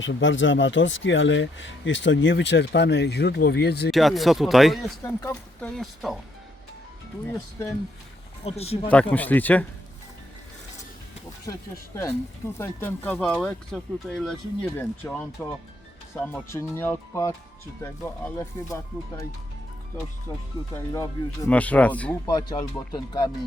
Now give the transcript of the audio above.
Bardzo amatorski, ale jest to niewyczerpane źródło wiedzy. A co tutaj? To jest ten, to jest to. Tu jest ten, Tak myślicie? Bo przecież ten, tutaj ten kawałek, co tutaj leży, nie wiem, czy on to samoczynnie odpadł, czy tego, ale chyba tutaj ktoś coś tutaj robił, żeby to Masz rację. odłupać, albo ten kamień.